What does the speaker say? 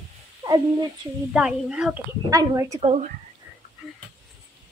I'm literally dying. Okay, I know where to go.